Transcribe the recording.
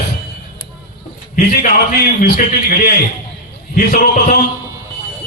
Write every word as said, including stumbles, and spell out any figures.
ही जी गावातली विस्कटलेली घडी आहे, ही सर्वप्रथम.